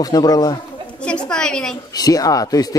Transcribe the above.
Набрала? 7,5. То есть ты